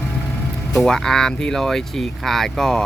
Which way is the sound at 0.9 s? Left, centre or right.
Centre.